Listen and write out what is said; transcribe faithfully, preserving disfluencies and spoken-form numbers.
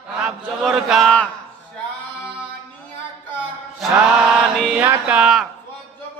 Calf জবর কা। শানিয়াকা। শানিয়াকা।